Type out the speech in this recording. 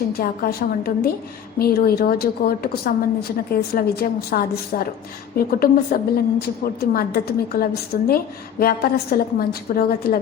అవకాశం ఉంటుంది. మీరు ఈరోజు కోర్టుకు సంబంధించిన కేసుల విజయం సాధిస్తారు. మీ కుటుంబ సభ్యుల నుంచి పూర్తి మద్దతు మీకు లభిస్తుంది. వ్యాపారస్తులకు మంచి పురోగతి.